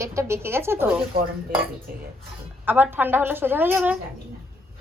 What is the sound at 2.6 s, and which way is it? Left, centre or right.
A woman's voice, centre.